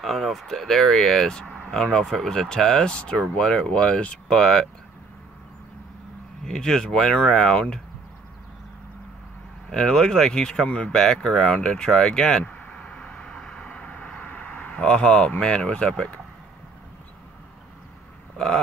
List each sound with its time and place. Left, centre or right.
0.0 s speech: centre
2.0 s speech: centre; by 4.4 s left
4.4 s speech: centre
6.4 s speech: centre
9.7 s speech: centre
12.4 s a sound: left
12.8 s vehicle: left
14.7 s speech: centre